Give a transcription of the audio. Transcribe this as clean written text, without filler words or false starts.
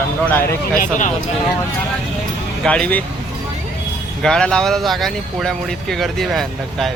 Direct काय समजत नाही. गाडी बी गाड्या लावायला जागा नाही, पोळ्यामुळे इतकी गर्दी भयानक डायरेक्ट.